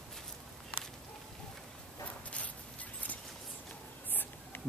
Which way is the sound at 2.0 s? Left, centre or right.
Left.